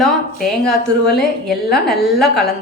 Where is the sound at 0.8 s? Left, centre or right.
Left.